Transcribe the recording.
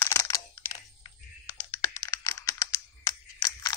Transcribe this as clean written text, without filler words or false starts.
(no speech)